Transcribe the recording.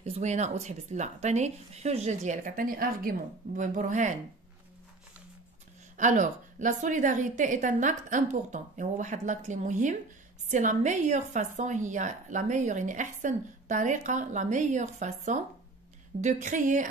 زوينة وتحبس، لا، عطيني حجه ديالك، عطيني argument، برهان. Alors, la solidarité est un acte important. هو واحد l'acte اللي مهم. C'est la meilleure façon، هي la meilleure يعني أحسن طريقه، la meilleure façon de créer.